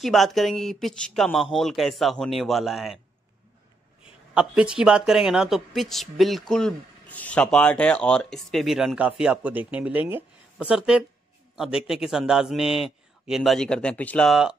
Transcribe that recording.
की बात करेंगे कि पिच का माहौल कैसा होने वाला है। अब पिच की बात करेंगे ना तो पिच बिल्कुल सपाट है और इस पे भी रन काफ़ी आपको देखने मिलेंगे, बशर्ते अब देखते हैं किस अंदाज में गेंदबाजी करते हैं। पिछला